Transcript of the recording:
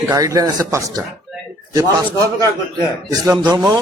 Guideline আছে 5টা, যে ইসলাম ধর্ম।